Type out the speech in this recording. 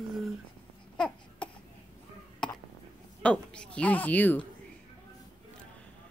Oh, excuse you.